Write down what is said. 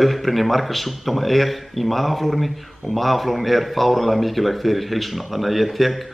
Uppruni margra sjúkdóma er í magaflórunni og magaflóran er fáránlega mikilvæg fyrir heilsuna. Þannig að ég tek